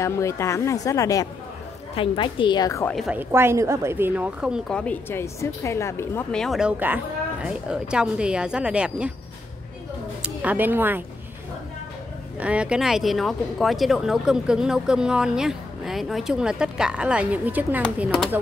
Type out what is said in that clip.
18 này rất là đẹp. Thành vách thì khỏi phải quay nữa bởi vì nó không có bị chảy xước hay là bị móp méo ở đâu cả. Đấy, ở trong thì rất là đẹp nhé. Bên ngoài cái này thì nó cũng có chế độ nấu cơm cứng, nấu cơm ngon nhé. Đấy, nói chung là tất cả là những cái chức năng thì nó giống.